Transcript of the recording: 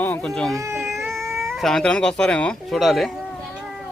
కొంచెం సాయంత్రానికి వస్తారేమో చూడాలి.